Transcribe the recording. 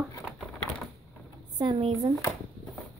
For some reason.